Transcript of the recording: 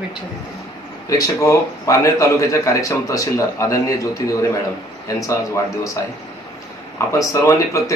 शुभेच्छा देते. प्रेक्षक हो, पारनेर तालुक्याच्या कार्यक्षम तहसीलदार आदरणीय ज्योती देवरे मॅडम यांचा आज वाढदिवस आहे. आपण सर्वांनी प्रत्येक